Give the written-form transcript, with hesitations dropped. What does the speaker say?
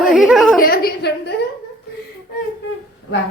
കേറിയിട്ടുണ്ട്. വാ.